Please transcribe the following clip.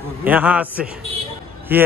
यहाँ से। ये।